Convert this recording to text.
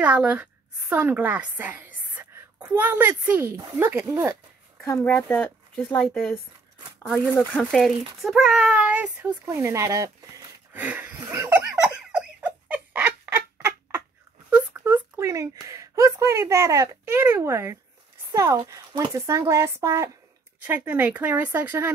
Sunglasses. Quality. Look. Come wrapped up just like this. All your little confetti. Surprise! Who's cleaning that up? Who's cleaning that up? Anyway, so went to Sunglass Spot, checked in a clearance section, honey.